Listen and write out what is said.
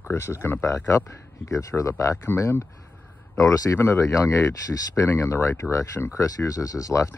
Chris is going to back up. He gives her the back command. Notice even at a young age, she's spinning in the right direction. Chris uses his left